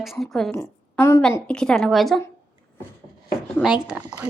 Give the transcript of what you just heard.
Koydum. Ama ben iki tane koyacağım. Ben iki tane koyacağım.